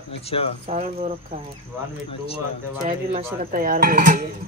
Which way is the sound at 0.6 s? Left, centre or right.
Right.